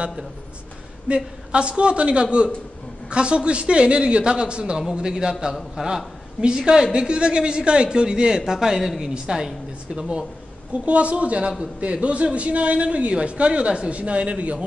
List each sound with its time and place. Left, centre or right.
1.0 s a man's voice: right; by 6.0 s centre
6.4 s a man's voice: right
10.7 s a man's voice: right